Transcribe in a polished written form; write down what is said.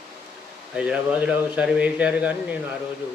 హైదరాబాద్లో ఒకసారి వేశారు, కానీ నేను ఆ రోజు.